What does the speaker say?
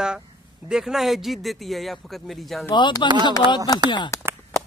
देखना है जीत देती है या फकत मेरी जान। बहुत बढ़िया, बहुत बढ़िया।